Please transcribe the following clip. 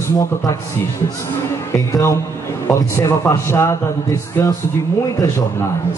Mototaxistas. Então, observa a fachada do descanso de muitas jornadas.